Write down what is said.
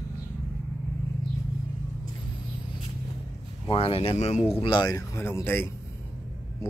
Hoa này em mua cũng lời, hoa đồng tiền.